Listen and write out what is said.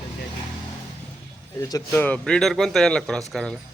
याच्यात ब्रीडर कोणता यांना क्रॉस करायला?